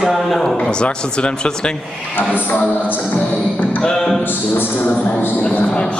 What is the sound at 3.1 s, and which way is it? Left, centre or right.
Music, left.